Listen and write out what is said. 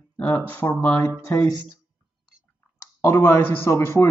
for my taste. Otherwise, you saw before,